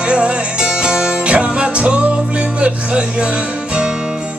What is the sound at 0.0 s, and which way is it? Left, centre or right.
Music, right.